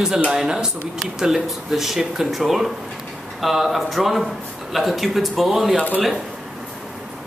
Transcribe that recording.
Use a liner so we keep the lips, the shape controlled. I've drawn like a Cupid's bow on the upper lip.